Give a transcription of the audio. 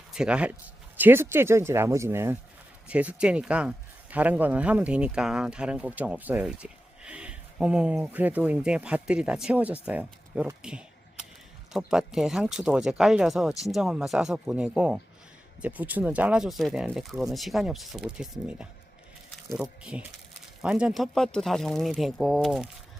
제가 제 숙제죠. 이제 나머지는 제 숙제니까 다른 거는 하면 되니까 다른 걱정 없어요 이제. 어머, 그래도 이제 밭들이 다 채워졌어요. 요렇게 텃밭에 상추도 어제 깔려서 친정엄마 싸서 보내고, 이제 부추는 잘라줬어야 되는데 그거는 시간이 없어서 못했습니다. 요렇게 완전 텃밭도 다 정리되고.